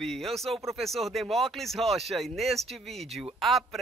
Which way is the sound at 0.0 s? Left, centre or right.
Centre.